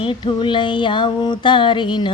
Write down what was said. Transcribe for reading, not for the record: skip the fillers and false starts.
મીઠું લઈ આવું તારી.